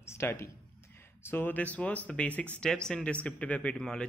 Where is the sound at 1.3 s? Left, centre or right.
Left.